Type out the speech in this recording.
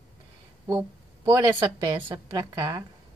Vou pôr essa peça pra cá.